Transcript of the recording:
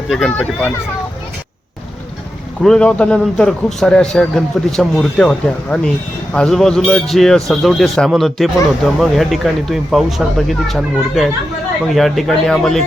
ते गणपती पाहण्यासाठी. कुरुळे गावात आल्यानंतर खूप साऱ्या अशा गणपतीच्या मूर्त्या होत्या आणि आजूबाजूला जे सजवटे सामान होते ते पण होतं. मग ह्या ठिकाणी तुम्ही पाहू शकता किती छान मूर्त्या आहेत. मग ह्या ठिकाणी आम्हाला एक.